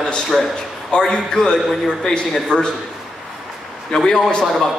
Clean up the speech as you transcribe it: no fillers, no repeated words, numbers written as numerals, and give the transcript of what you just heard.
A stretch? Are you good when you're facing adversity? Now, we always talk about